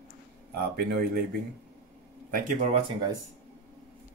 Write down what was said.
Pinoy Living. Thank you for watching, guys.